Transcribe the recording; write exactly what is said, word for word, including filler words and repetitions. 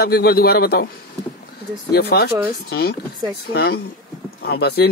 आपको एक बार दोबारा बताओ। ये फर्स्ट, हाँ हाँ, बस ये।